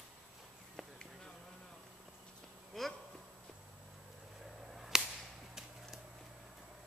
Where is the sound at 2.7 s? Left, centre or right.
Centre.